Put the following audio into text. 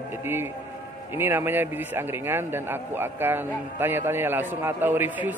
Jadi ini namanya bisnis angkringan dan aku akan tanya-tanya langsung atau review.